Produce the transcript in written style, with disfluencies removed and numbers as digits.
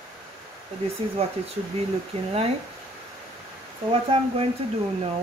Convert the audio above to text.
So this is what it should be looking like. So what I'm going to do now,